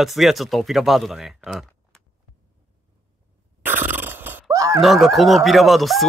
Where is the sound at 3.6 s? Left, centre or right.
Right.